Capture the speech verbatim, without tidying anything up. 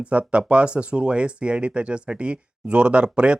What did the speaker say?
तपास सुरू आहे. C I D त्याच्यासाठी जोरदार प्रयत्न.